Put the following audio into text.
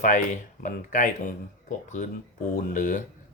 ไฟมันใกล้ตรงพวกพื้นปูนหรือ